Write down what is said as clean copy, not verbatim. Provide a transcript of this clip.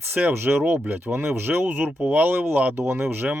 Це вже роблять, вони вже узурпували владу, вони вже